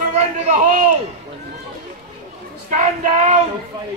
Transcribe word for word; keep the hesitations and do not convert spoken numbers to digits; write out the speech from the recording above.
Surrender the hall! Stand down!